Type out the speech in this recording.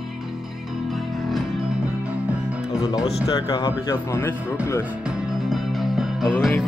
Also Lautstärke habe ich jetzt noch nicht wirklich. Also wenn ich